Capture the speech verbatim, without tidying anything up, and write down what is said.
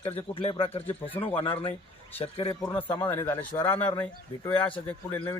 शेतकऱ्याची कुठल्याही प्रकारची फसवणूक होणार नाही. शेतकरी पूर्ण समाधानी झाल्याशिवाय राहणार नाही. भेटूया अशाच एक पुढील नवीन.